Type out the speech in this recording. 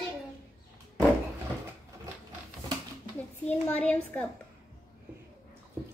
Let's see in Mariam's cup.